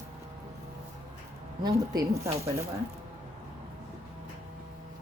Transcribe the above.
ยังบ่เต็มเตาไปแล้ววะ